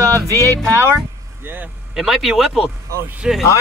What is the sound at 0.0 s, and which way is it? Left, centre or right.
Music, right.